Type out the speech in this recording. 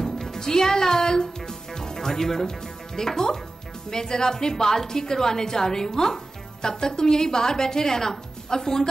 जियालाल। हाँ जी मैडम। देखो, मैं जरा अपने बाल ठीक करवाने जा रही हूँ। हाँ, तब तक तुम यहीं बाहर बैठे रहना और फोन का।